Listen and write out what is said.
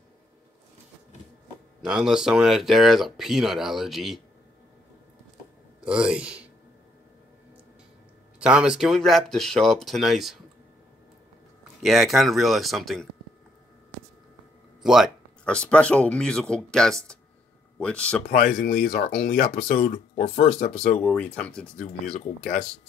Not unless someone out there has a peanut allergy. Ugh. Thomas, can we wrap the show up tonight? Yeah, I kind of realized something. What? Our special musical guest, which surprisingly is our only episode, or first episode, where we attempted to do musical guests.